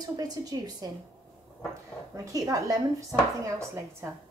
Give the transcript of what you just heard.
Little bit of juice in. I'm going to keep that lemon for something else later.